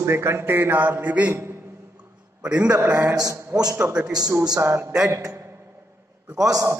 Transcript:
They contain are living. But in the plants, most of the tissues are dead because